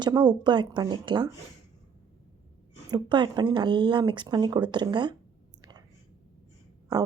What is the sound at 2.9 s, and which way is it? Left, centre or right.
Speech, centre.